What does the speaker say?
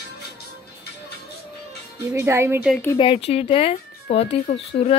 ये भी 2.5 मीटर की बेडशीट है, बहुत ही खूबसूरत।